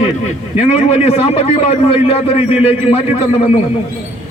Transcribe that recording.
ഞങ്ങൾക്ക് വലിയ സാമ്പത്തിക ബാധ്യത ഇല്ലാത്ത രീതിയിലേക്ക് മാറ്റിത്തരണമെന്നും.